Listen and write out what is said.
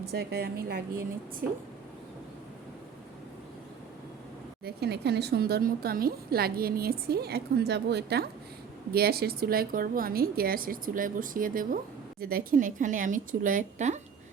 জায়গায় আমি লাগিয়ে নিচ্ছি। দেখেন এখানে সুন্দর মতো আমি লাগিয়ে নিয়েছি। এখন যাব এটা গ্যাসের চুলায় করব। আমি গ্যাসের চুলায় বসিয়ে দেব। যে দেখেন এখানে আমি চুলায় একটা